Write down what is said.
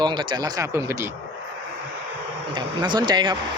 2ก็จะราคาเพิ่มขึ้นอีก ครับน่าสนใจครับ